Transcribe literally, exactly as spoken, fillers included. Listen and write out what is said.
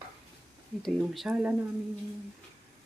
Ito yung sala namin.